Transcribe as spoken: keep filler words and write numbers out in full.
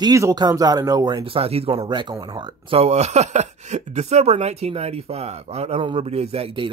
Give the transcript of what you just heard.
Diesel comes out of nowhere and decides he's gonna wreck Owen Hart. So, uh, December nineteen ninety-five, I, I don't remember the exact date.